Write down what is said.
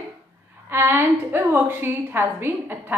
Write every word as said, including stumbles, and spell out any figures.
And a worksheet has been attached.